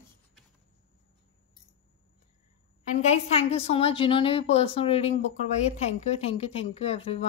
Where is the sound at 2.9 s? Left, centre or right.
Left.